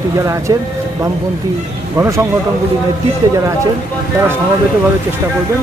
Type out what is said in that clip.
যারা আছেন, বামপন্থী গণসংগঠনগুলির নেতৃত্বে যারা আছেন, তারা সমবেতভাবে চেষ্টা করবেন।